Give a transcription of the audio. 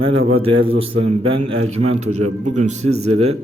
Merhaba değerli dostlarım, ben Ercüment Hoca. Bugün sizlere